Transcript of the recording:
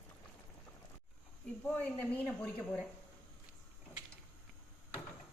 இப்போது இந்த மீனை பொரிக்க போகிறேன்.